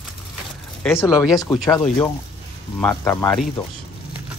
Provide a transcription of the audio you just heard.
Eso lo había escuchado yo, matamaridos.